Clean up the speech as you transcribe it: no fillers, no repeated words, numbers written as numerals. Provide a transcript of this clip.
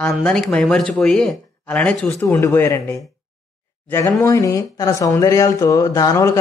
ఆ అందానికి మైమర్చిపోయి అలానే చూస్తూ ఉండిపోయారండి. జగన్మోహిని తన సౌందర్యాలతో దానవుల.